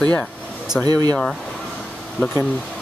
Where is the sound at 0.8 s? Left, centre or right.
Right.